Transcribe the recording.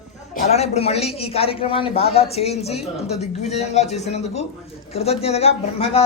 అలానే ఇప్పుడు మళ్ళీ ఈ కార్యక్రమాన్ని బాగా చేయించి ఇంత దిగ్విజయంగా చేసినందుకు కృతజ్ఞతగా బ్రహ్మగారు.